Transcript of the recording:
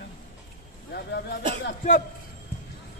بیا، بیا، بیا، بیا، بیا، چپ۔